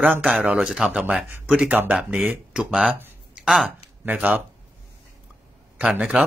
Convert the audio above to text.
ร่างกายเราเราจะทำทำไม พฤติกรรมแบบนี้ถูกไหม อ่ะนะครับ ทันนะครับ